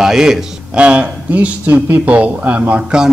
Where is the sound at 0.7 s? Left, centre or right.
Right.